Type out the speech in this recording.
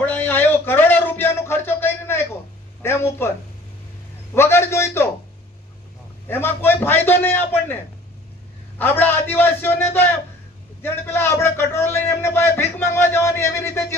આપણે અહીંયા આવ્યો, કરોડો રૂપિયાનો ખર્ચો કરી નાખ્યો ડેમ ઉપર, વગર જોઈતો. એમાં કોઈ ફાયદો નહીં આપણને. આપણા આદિવાસીઓને તો જેને પેલા આપણે કટોરો લઈને એમને પાસે ભીખ માંગવા જવાની એવી રીતે.